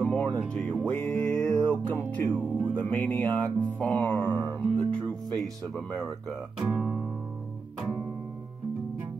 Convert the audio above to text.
Morning to you. Welcome to the Manayunk Farm, the true face of America.